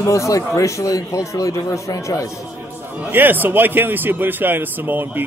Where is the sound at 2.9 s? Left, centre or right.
Right.